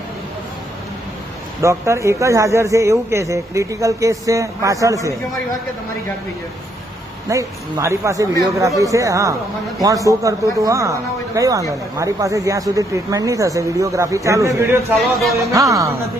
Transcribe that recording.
Doctor એક જ હાજર છે એવું કે છે. ક્રિટિકલ કેસ છે, પાછળ છે. તમારી વાત કે તમારી જાતવી છે? નહીં, મારી પાસે વિડીયોગ્રાફી છે. હા, કોણ શું કરતું હતું? હા, કઈ વાંધો નહીં. મારી પાસે જ્યાં સુધી ટ્રીટમેન્ટ નહીં થશે, વિડીયોગ્રાફી ચાલુ છે. વિડીયો ચાલવા દો. હા.